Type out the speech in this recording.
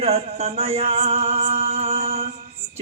Tanaya.